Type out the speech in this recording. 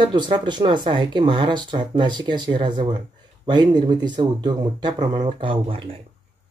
तर दुसरा प्रश्न असा आहे की महाराष्ट्रात नाशिक या शहराजवळ वाईन निर्मितीचा उद्योग मोठ्या प्रमाणावर का उभारला आहे?